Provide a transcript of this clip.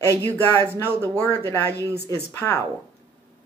And you guys know the word that I use is power.